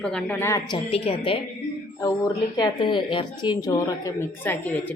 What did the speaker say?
ഇപ്പോൾ കണ്ടോണേ, ആ ചട്ടിക്കകത്ത് ഉരുളിക്കകത്ത് ഇറച്ചിയും ചോറൊക്കെ മിക്സാക്കി വെച്ചിട്ട്.